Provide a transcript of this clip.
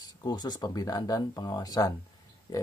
Khusus pembinaan dan pengawasan.